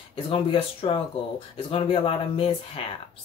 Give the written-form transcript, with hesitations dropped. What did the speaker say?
It's going to be a struggle. It's going to be a lot of mishaps.